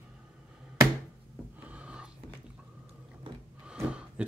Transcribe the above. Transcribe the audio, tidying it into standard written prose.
It's